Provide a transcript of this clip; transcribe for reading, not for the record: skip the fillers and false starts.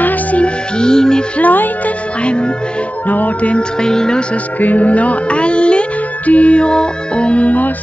Sin fine fløjte frem. Når den triller, så skynder alle dyr og unger.